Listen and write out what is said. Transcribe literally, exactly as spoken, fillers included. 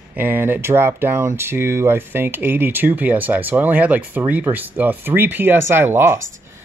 And it dropped down to, I think, eighty-two P S I. So I only had like three, uh, three P S I lost.